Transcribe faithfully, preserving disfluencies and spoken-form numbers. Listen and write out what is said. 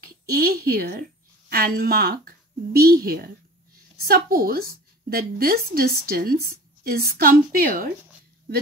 A here and mark B here. Suppose that this distance is compared with